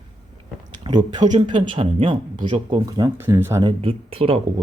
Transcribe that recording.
그리고 표준 편차는요, 무조건 그냥 분산의 루트라고.